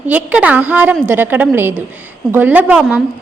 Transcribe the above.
ఎక్కడ ఆహారం దొరకడం లేదు. గొల్లభామ.